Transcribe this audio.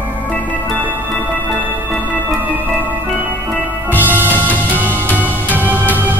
(no speech)